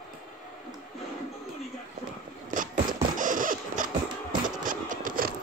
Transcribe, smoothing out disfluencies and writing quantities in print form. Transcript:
Oh, and he got dropped.